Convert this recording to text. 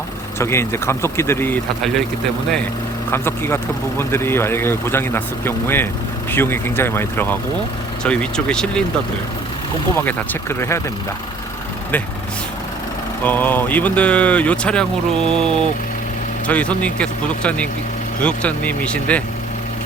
저기에 이제 감속기들이 다 달려 있기 때문에 감속기 같은 부분들이 만약에 고장이 났을 경우에 비용이 굉장히 많이 들어가고, 저희 위쪽에 실린더들 꼼꼼하게 다 체크를 해야 됩니다. 네. 이분들 요 차량으로 저희 손님께서 구독자님이신데.